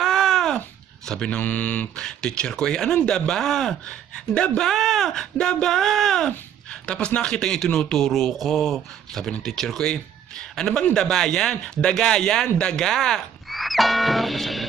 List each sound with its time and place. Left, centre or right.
0.0 s a sound: centre
1.0 s speech: centre
1.3 s speech: left
2.0 s speech: centre
4.7 s speech: centre
6.7 s speech: left
8.1 s music: centre
9.4 s a man's voice: centre
13.6 s music: centre